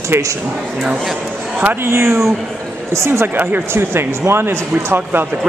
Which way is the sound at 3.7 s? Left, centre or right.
Right.